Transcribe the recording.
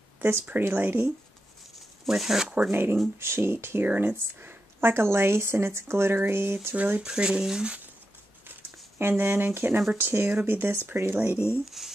This pretty lady with her coordinating sheet here, and it's like a lace and it's glittery. It's really pretty. And then in kit number 2, it'll be this pretty lady.